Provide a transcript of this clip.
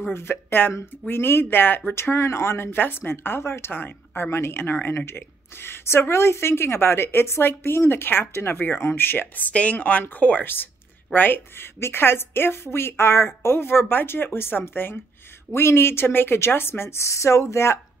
we need that return on investment of our time, our money, and our energy. So really thinking about it, it's like being the captain of your own ship, staying on course, right? Because if we are over budget with something, we need to make adjustments so that